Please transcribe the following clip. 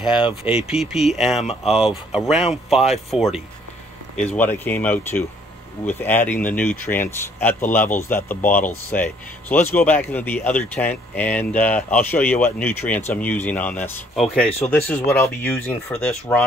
Have a ppm of around 540 is what it came out to with adding the nutrients at the levels that the bottles say. So let's go back into the other tent and I'll show you what nutrients I'm using on this. Okay, so this is what I'll be using for this run.